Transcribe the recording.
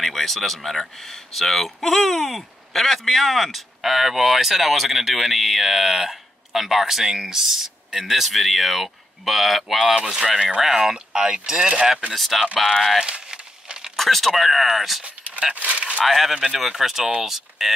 Anyway, so it doesn't matter. So, woohoo! Bed Bath & Beyond! Alright, well, I said I wasn't going to do any unboxings in this video, but while I was driving around, I did happen to stop by Krystal Burgers! I haven't been doing Krystals.